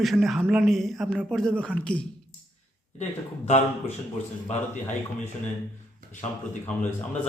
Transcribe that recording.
কমিশনে হামলা নিয়ে আপনার পর্যবেক্ষণ কি? এটা একটা খুব দারুণ কোশ্চেন করছেন। ভারতীয় হাই কমিশনে সাম্প্রতিক হামলা হয়েছে। আমরা।